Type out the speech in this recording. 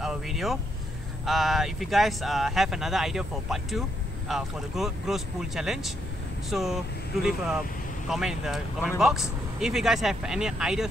Our video. If you guys have another idea for part 2 for the gross pool challenge, so do leave a comment in the comment box. If you guys have any ideas.